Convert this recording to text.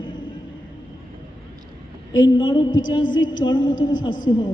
এই নরপিশাচদের চরমতম শাস্তি হওয়া।